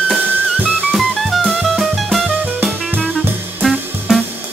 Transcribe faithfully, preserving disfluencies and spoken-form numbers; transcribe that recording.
(no speech)